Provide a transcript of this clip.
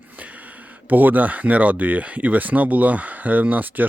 Погода не радує. І весна була в нас тяжка.